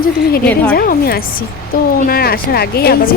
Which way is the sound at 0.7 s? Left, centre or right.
Left.